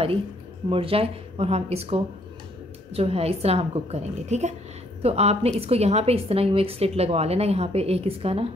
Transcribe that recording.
मुड़ जाए और हम इसको जो है इस तरह हम कुक करेंगे, ठीक है। तो आपने इसको यहाँ पे इस तरह यूँ एक स्लिट लगवा लेना, यहाँ पे एक इसका ना।